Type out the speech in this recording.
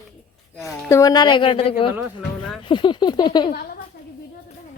তোমার না রে করে দেখো। ভালোবাসা না। ভালোবাসা কি ভিডিওতে।